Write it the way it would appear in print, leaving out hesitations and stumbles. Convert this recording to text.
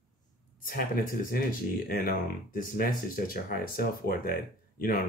Tapping into this energy and this message that your higher self, or that, you know what I'm